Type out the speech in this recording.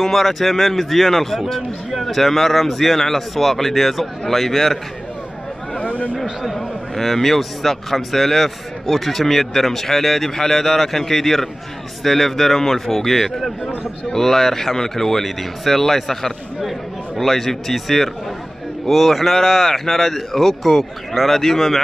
هما راه ثمن مزيان الخوت، ثمن راه مزيان على السواق اللي دازو، الله يبارك. 106 5300 درهم. شحال هادي بحال هذا راه كان كيدير 6000 درهم والفوق ياك. الله يرحم لك الوالدين، سير الله يسخر والله يجيب التيسير. وحنا راه هوك هوك، حنا راه ديما مع.